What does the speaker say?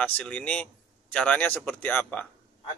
Hasil ini caranya seperti apa?